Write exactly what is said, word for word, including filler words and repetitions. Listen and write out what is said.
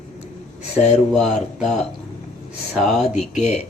ಸರ್ವಾರ್ಥ ಸಾಧಿಕೆ.